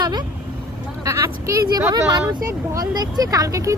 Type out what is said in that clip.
হবে। আজকেই যেভাবে মানুষের ঢল দেখছি, কালকে কি।